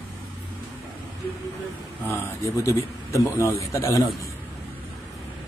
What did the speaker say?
Ha, dio pun tubik tembok ngan ore, tak ado ore nok gi.